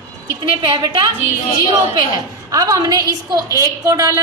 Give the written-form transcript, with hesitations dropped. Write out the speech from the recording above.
कितने पे है बेटा? 0 पे है। अब हमने इसको 1 को डाला।